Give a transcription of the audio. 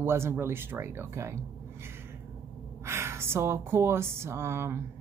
Wasn't really straight, okay? So, of course,